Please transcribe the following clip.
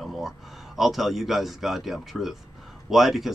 No more. I'll tell you guys the goddamn truth. Why? Because